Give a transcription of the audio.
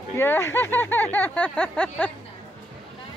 Yeah.